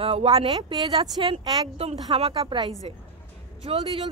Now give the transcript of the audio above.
ওয়ানে পেয়ে যাচ্ছেন একদম ধামাকা প্রাইসে। জলদি জলদি।